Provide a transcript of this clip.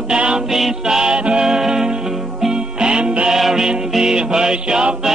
Down beside her, and there in the hush of the